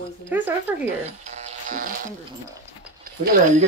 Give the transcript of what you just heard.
Who's over here? Keep my fingers in the way. Look at that. You